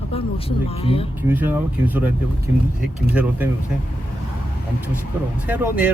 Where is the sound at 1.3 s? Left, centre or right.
Centre.